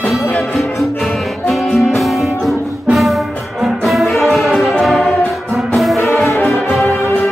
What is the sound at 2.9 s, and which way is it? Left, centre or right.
Brass instrument, centre.